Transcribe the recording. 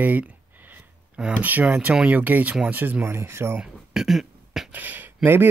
I'm sure Antonio Gates wants his money, so maybe.